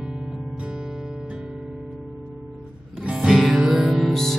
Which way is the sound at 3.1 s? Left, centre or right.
Centre.